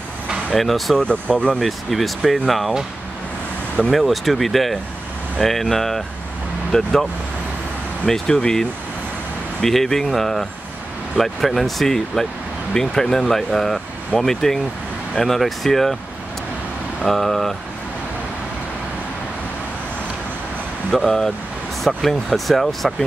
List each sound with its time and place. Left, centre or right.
0.5 s speech: centre
0.9 s speech: left
1.5 s speech: centre
3.9 s speech: centre
8.1 s speech: centre
17.0 s speech: centre
20.9 s speech: centre